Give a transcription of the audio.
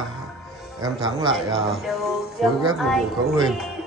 em Thắng lại phối ghép một bộ cấu hình.